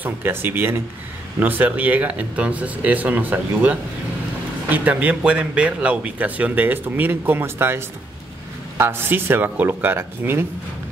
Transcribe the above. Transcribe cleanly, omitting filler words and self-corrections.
Que así viene, no se riega, entonces eso nos ayuda. Y también pueden ver la ubicación de esto. Miren cómo está esto. Así se va a colocar aquí, miren.